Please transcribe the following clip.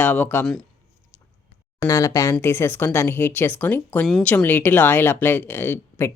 ఒక ప్యాన్ తీసేసుకొని దాన్ని హీట్ చేసుకొని కొంచెం little oil apply.